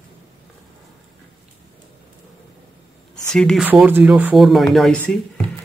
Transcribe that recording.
CD4049 IC.